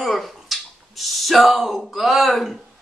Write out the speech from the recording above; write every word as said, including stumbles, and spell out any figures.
So good.